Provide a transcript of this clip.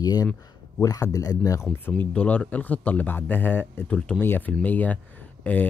أيام والحد الأدنى 500 دولار. الخطة اللي بعدها 300%.